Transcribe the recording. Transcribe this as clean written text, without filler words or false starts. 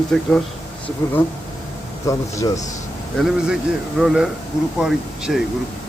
Tekrar sıfırdan tanıtacağız. Elimizdeki röle grup.